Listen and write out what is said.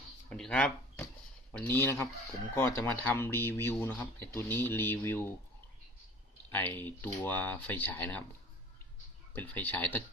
สวัสดีครับ วันนี้นะครับผมก็จะมาทำรีวิวนะครับไอตัวนี้รีวิว ไอตัวไฟฉายนะครับ เป็นไฟฉายตะ